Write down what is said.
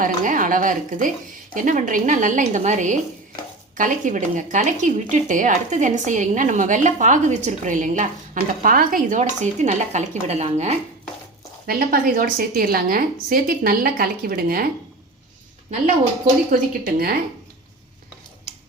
பாருங்க, அளவாக இருக்குது. என்ன பண்ணுறீங்கன்னா நல்லா இந்த மாதிரி கலக்கி விடுங்க. கலக்கி விட்டுட்டு அடுத்தது என்ன செய்யறீங்கன்னா, நம்ம வெள்ளை பாகு வச்சுருக்குறோம் இல்லைங்களா, அந்த பாகை இதோட சேர்த்து நல்லா கலக்கி விடலாங்க. வெள்ளைப்பாகை இதோட சேர்த்திடலாங்க. சேர்த்திட்டு நல்லா கலக்கி விடுங்க. நல்லா ஒரு கொதி கொதிக்கட்டுங்க.